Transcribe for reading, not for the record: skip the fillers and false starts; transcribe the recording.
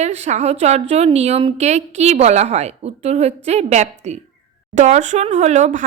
সাহচর্য নিয়মকে কি বলা হয়? উত্তর হচ্ছে ব্যাপ্তি। দর্শন হলো।